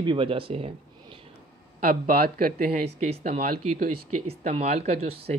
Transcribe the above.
भी वजह से है। अब बात करते हैं इसके इस्तेमाल की, तो इसके इस्तेमाल का जो सही